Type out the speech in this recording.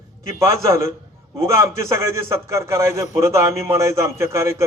की बास झालं. उगा आमचे सगळ्याचे सत्कार करायचे, परत आम्ही म्हणायचं आमच्या कार्यकर्ते.